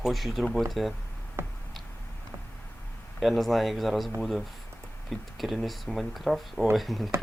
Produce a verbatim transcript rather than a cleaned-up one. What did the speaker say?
Хочуть зробити. Я не знаю, як зараз буде в- під керівництвом Майнкрафт. Ой, Майнкрафт.